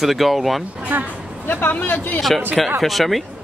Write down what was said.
For the gold one. Can you show me?